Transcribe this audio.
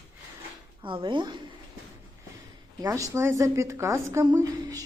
Але я йшла за підказками.